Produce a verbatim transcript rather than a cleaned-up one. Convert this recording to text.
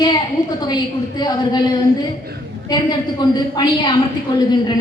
ஊக்கத்தொகையை கொடுத்து அவர்களை வந்து தேர்ந்தெடுத்து கொண்டு பணியை அமர்த்திக் கொள்ளுகின்றனர்.